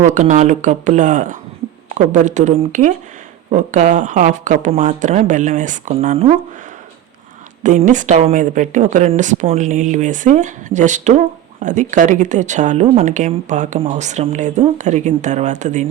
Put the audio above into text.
ఒక 4 కప్పుల కొబ్బరి తురుముకి ఒక హాఫ్ కప్పు మాత్రమే బెల్లం వేసుకున్నాను. దీన్ని స్టవ్ మీద పెట్టి ఒక 2 స్పూన్లు నీళ్ళు వేసి జస్ట్ అది కరిగితే చాలు, మనకేం పాకం అవసరం లేదు. కరిగిన తర్వాత దీన్ని